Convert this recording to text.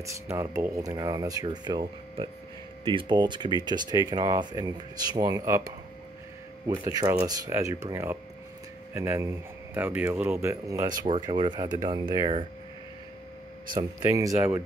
It's not a bolt holding that on, that's your fill. But these bolts could be just taken off and swung up with the trellis as you bring it up. And then that would be a little bit less work I would have had to done there. Some things I would